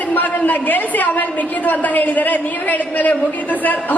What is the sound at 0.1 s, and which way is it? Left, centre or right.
A woman's voice, left.